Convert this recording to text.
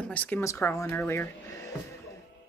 My skin was crawling earlier.